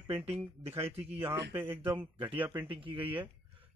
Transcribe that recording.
Painting दिखाई थी कि यहाँ पे एकदम घटिया पेंटिंग की गई है।